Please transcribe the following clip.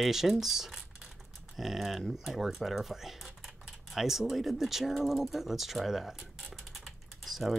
Patience, and might work better if I isolated the chair a little bit. Let's try that. So